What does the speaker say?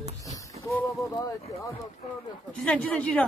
Cizan, cizan, cizan.